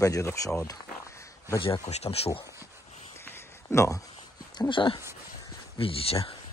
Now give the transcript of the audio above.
Będzie do przodu. Będzie jakoś tam szło. No, także widzicie.